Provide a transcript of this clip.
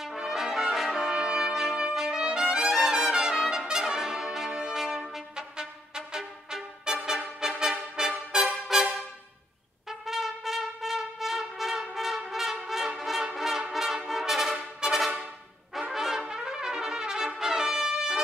(no speech)